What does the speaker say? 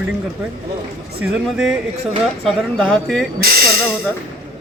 Building करतो आहे. सीझनमध्ये एक साधारण 10 ते 20 स्पर्धा होतात.